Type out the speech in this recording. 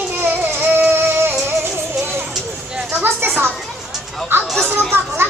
नमस्ते साहब, आप दूसरों का भला।